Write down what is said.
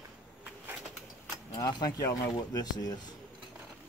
Now, I think y'all know what this is.